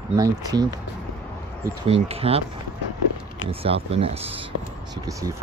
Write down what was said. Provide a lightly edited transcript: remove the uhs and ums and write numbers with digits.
19th between Cap and South Van Ness. As you can see.